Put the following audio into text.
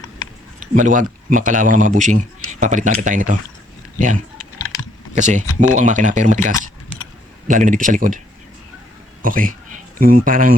Maluwag, makalawang ang mga bushing. Papalit na agad tayo nito. Ayan. Kasi buo ang makina pero matigas. Lalo na dito sa likod. Okay. Parang